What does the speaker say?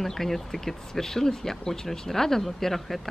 Наконец-таки это свершилось. Я очень-очень рада. Во-первых, это